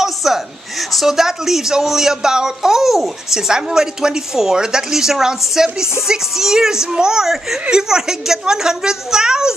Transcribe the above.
So that leaves only about, oh, since I'm already 24, that leaves around 76 years more before I get 100,000.